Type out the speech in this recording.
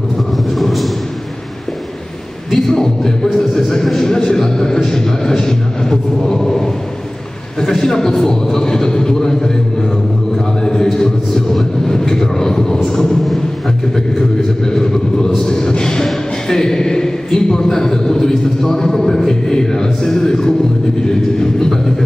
Questo è un altro discorso. Di fronte a questa stessa cascina c'è l'altra cascina, la cascina Pozzuolo. La cascina Pozzuolo, che ospita tuttora anche lei un locale di ristorazione, che però non conosco, anche perché credo che sia aperto soprattutto la sera, è importante dal punto di vista storico perché era la sede del comune di Vigentino. In pratica.